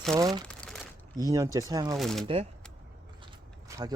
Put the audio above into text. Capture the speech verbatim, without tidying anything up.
이 년째 사용하고 있는데 가격.